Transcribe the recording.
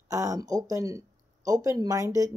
Open-minded.